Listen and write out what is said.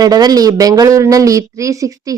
ರಲ್ಲಿ ಬೆಂಗಳೂರಿನಲ್ಲಿ 360.